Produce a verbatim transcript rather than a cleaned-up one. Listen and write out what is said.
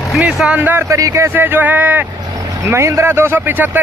इतनी शानदार तरीके से जो है महिंद्रा दो सौ पिछहत्तर।